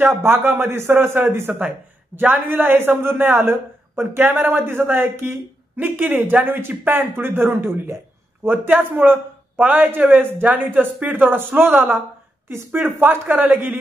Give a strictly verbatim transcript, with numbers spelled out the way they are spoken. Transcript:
भागामध्ये सरळ सरळ दिसत आहे. जान्हवीला हे समजून नाही आलं, पण कॅमेऱ्यामध्ये दिसत आहे की निक्कीने जान्हवीची पॅन्ट थोडी धरून ठेवलेली आहे व त्याचमुळं पळायच्या वेळेस जान्हवीचा स्पीड थोडा स्लो झाला, ती स्पीड फास्ट करायला गेली.